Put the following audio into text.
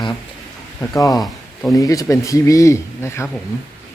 ครับ แล้วก็ตรงนี้ก็จะเป็นทีวีนะครับผม